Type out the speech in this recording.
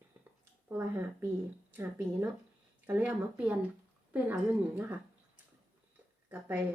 เพราะว่า5 ปี 5 ปีเนาะก็เลยเอามาเปลี่ยน เปลี่ยนเอาอยู่นี่นะคะ ก็ไป